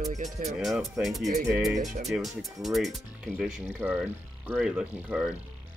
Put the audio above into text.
Really good too. Yep, thank you, Very good Kay. condition. Gave us a great condition card. Great looking card.